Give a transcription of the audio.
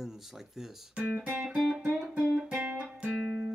Like this.